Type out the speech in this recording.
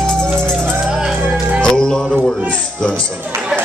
Whole lot of words to that song.